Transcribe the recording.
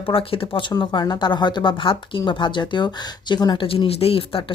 পোড়া খেতে পছন্দ করে না, তারা হয়তো বা ভাত কিংবা ভাত জাতীয় যে কোনো একটা জিনিস দিয়ে ইফতারটা।